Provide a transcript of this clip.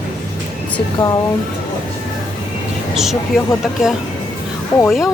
Цікаво. Щоб його таке. О, я.